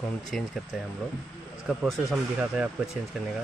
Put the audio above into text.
हम चेंज करते हैं हम लोग। इसका प्रोसेस हम दिखाते हैं आपको चेंज करने का।